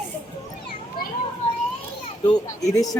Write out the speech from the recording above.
তো এদের।